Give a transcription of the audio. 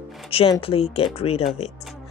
gently get rid of it.